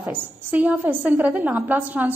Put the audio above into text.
S. C of எஸ்ங்கிறது Laplace.